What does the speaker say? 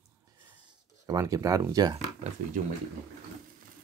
Các bạn kiểm tra đúng chưa? Ta thử dùng máy tính này.